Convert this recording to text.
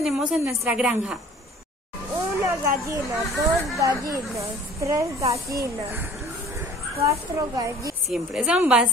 Tenemos en nuestra granja? Una gallina, dos gallinas, tres gallinas, cuatro gallinas. Siempre son.